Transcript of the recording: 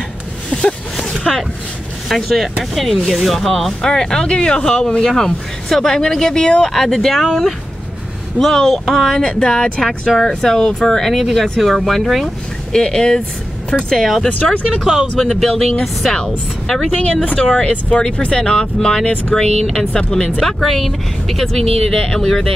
But actually, I can't even give you a haul. All right, I'll give you a haul when we get home. So, but I'm gonna give you the down low on the Tack Store. So for any of you guys who are wondering, it is for sale. The store's gonna close when the building sells. Everything in the store is 40% off minus grain and supplements. But grain because we needed it and we were there.